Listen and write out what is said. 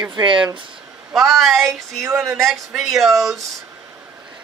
Your fans. Bye. See you in the next videos.